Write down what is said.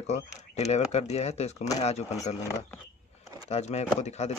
को डिलीवर कर दिया है, तो इसको मैं आज ओपन कर लूँगा। तो आज मैं आपको दिखा देता।